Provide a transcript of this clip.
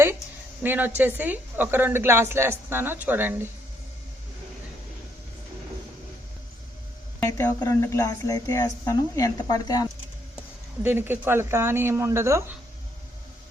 నేను వచ్చేసి ఒక 2 గ్లాసులు వేస్తున్నాను చూడండి. అయితే ఒక 2 గ్లాసులు అయితే వేస్తాను. ఎంత పడితే దీనికి కొలత అని ఏమి ఉండదు.